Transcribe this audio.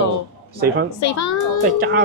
4分， 4分。即係加。